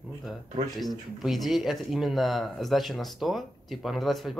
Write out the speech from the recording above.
Ну да. То есть, Проще ничего быть не может. по идее, это именно сдача на 100, типа, на 25.